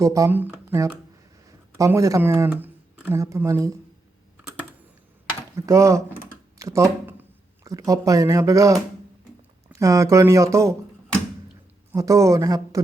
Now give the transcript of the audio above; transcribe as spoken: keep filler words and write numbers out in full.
ตัวปั๊มนะครับ ปั๊มก็จะทำงานนะครับประมาณนี้ แล้วก็ stop กด off ไปนะครับ แล้วก็ อ่ากรณี auto auto นะครับตัว